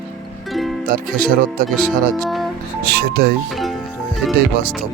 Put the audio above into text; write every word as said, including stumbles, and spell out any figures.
তার খেসারত তাকে সারা, সেটাই এটাই বাস্তব।